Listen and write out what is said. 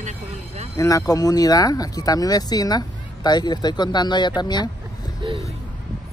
En la comunidad. En la comunidad. Aquí está mi vecina. Le estoy contando a ella también.